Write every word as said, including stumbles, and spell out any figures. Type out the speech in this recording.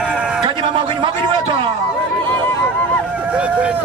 Kadima mwakwidi, mwakwidi wetu.